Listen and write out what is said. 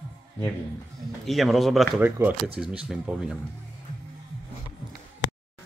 Neviem. Idem rozobrať to veko a keď si zmyslím, poviem.